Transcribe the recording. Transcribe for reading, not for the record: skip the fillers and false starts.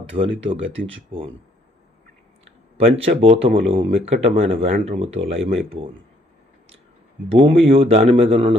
ధ్వనితో గతించిపోవును. పంచభూతములు మిక్కటమైన వేండ్రముతో లయమైపోవును. భూమియు దాని మీద ఉన్న